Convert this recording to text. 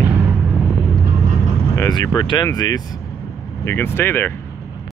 As you pretensies, you can stay there.